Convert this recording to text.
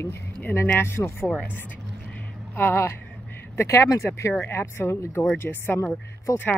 In a national forest. The cabins up here are absolutely gorgeous. Some are full-time.